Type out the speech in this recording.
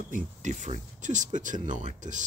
Something different, just for tonight, to